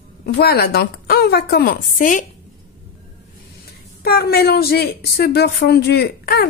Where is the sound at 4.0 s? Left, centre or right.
Left.